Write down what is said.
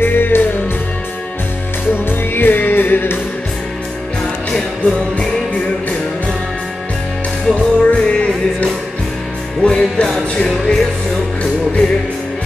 Oh yeah, I can't believe you're gone for real. Without you it's so cold here.